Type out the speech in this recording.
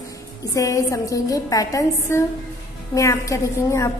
इसे समझेंगे। पैटर्न्स में आप क्या देखेंगे, आप।